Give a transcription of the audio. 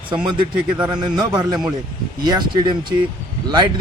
संबंधित ठेकेदाराने न भरल्यामुळे या स्टेडियमची लाईट.